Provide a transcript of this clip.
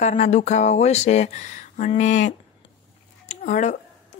પ્રકારના દુખાવા હોય છે અને.